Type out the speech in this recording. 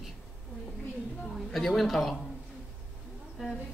هذه وين نلقاوها؟